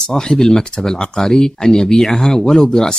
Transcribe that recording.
صاحب المكتب العقاري أن يبيعها ولو برأس.